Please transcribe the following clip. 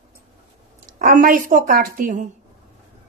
अब मैं इसको काटती हूँ।